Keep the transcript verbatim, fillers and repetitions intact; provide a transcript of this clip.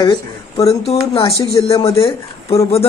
परंतु नाशिक जिल्ह्यामध्ये बदल.